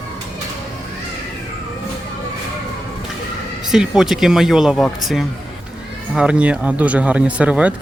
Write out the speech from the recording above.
Сільпотіки Майола в акції. Гарні, дуже гарні серветки.